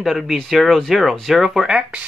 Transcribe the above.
That would be 0, 0. 0 for x.